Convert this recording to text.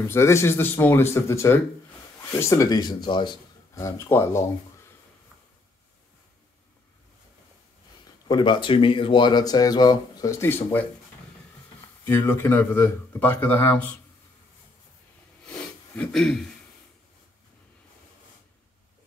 So this is the smallest of the two, but it's still a decent size. It's quite long. Probably about 2 meters wide, I'd say, as well. So it's decent width. View looking over the back of the house.